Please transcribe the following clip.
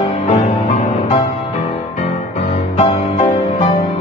(no speech)